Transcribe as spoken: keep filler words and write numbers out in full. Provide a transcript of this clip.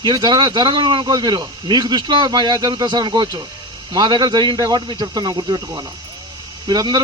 ఇది జరగ జరగను అనుకోదు మీరు. మీకు దృష్టిలో మా యా జరుగుతుంది సార్ అనుకోవచ్చు. మా దగ్గర జరిగింటే కాబట్టి మీకు చెప్తున్నాం, గుర్తుపెట్టుకోవాలా మీరందరూ.